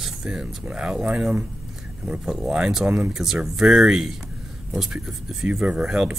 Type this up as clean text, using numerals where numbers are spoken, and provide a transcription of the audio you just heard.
Fins. I'm going to outline them. I'm going to put lines on them because they're very, most people, if you've ever held a